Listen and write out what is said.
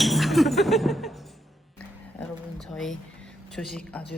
여러분, 저희 조식 아주.